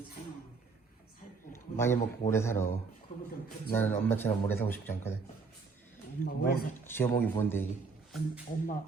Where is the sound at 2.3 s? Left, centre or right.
Centre.